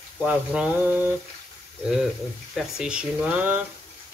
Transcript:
Poivron, persil chinois.